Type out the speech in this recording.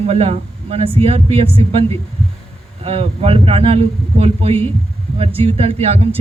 వల్ల మన సిఆర్పిఎఫ్ సిబ్బంది వాళ్ళ ప్రాణాలు కోల్పోయి వారి జీవితాలు త్యాగం.